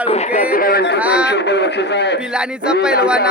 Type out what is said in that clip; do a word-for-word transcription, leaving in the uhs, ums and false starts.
हा पिलानीचा पैलवान.